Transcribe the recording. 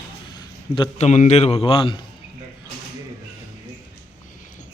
दत्त मंदिर भगवान.